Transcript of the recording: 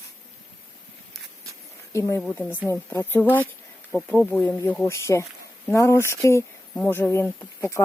І ми будемо з ним працювати. Попробуємо його ще на рожки. Може, він покаже.